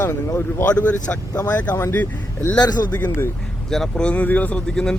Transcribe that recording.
നിങ്ങൾ ഒരുപാട് പേര് ശക്തമായ കമന്റ് എല്ലാവരും ശ്രദ്ധിക്കുന്നുണ്ട്, ജനപ്രതിനിധികൾ ശ്രദ്ധിക്കുന്നുണ്ട്.